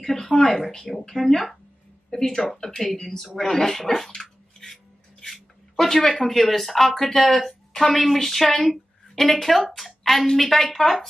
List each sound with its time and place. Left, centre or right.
0.0 s speech: centre